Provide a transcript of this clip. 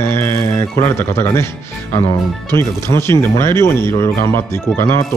来られた方がね、とにかく楽しんでもらえるようにいろいろ頑張っていこうかなと。